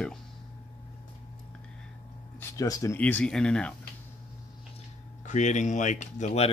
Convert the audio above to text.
It's just an easy in and out, creating like the letter.